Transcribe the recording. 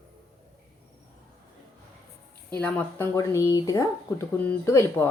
ఇలా మొత్తం కూడా నీట్గా కుట్టుకుంటూ వెళ్ళిపోవాలి.